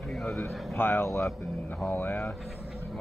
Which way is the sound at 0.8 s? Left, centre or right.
Left.